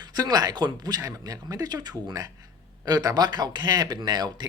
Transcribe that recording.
ซึ่งหลายคนผู้ชายแบบเนี้ยเขาไม่ได้เจ้าชู้นะ แต่ว่าเขาแค่เป็นแนวเท